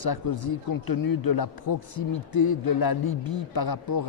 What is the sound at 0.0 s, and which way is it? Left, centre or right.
Speech, left.